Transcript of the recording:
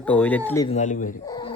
ടോയ്ലറ്റിലിരുന്നാലും വരും.